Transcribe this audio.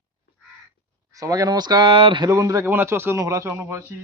সবাইকে নমস্কার। হ্যালো বন্ধুরা, কেমন আছো? আজকে তোমরা ভালো আছো, আমরা ভালো আছি।